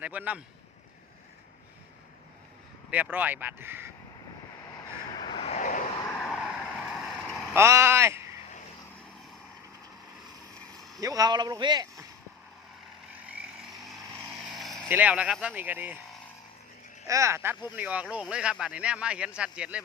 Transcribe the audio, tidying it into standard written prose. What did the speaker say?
ให้เพิ่นนำ เรียบร้อยบัด โอ้ย หิวข้าวแล้วลูกพี่ สิแล้วแล้วครับ ทางนี้ก็ดี ตัดพุ่มนี่ออกโล่งเลยครับ บัดนี้แนมมาเห็นชัดเจนเลย